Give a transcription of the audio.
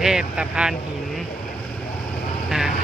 ทพตะพานหิน